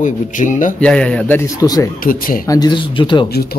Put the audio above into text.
We drink na? Yeah, yeah, yeah. That is Thutse. Thutse. And this is Jutho. Jutho.